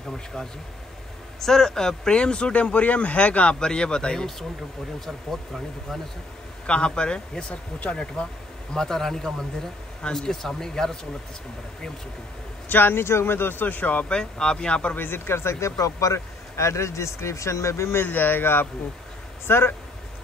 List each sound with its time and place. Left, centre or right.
1.4 s speech: centre
6.6 s speech: centre
12.6 s speech: left
14.1 s speech: centre
15.0 s speech: left
15.8 s speech: left
18.0 s speech: left